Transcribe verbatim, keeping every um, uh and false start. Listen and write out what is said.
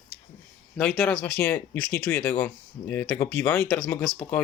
No i teraz właśnie już nie czuję tego, tego piwa i teraz mogę spokojnie.